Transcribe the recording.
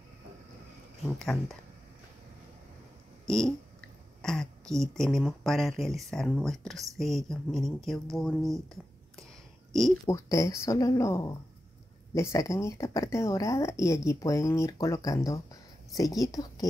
Me encanta. Y aquí tenemos para realizar nuestros sellos. Miren qué bonito. Y ustedes solo le sacan esta parte dorada y allí pueden ir colocando sellitos que